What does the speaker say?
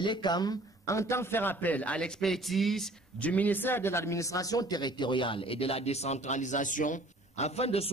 L'ECAM entend faire appel à l'expertise du ministère de l'Administration territoriale et de la décentralisation afin de